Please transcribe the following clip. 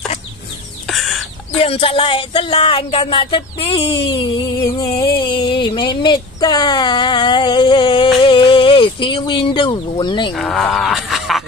Diam saq laeq telang gamaq sepi ni, mimitai si windu ning.